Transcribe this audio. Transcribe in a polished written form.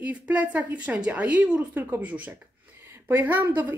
I w plecach, i wszędzie, a jej urósł tylko brzuszek. Pojechałam do...